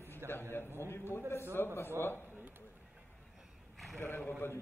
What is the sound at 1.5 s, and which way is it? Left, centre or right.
Speech, left.